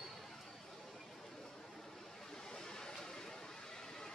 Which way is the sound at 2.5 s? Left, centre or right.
Left.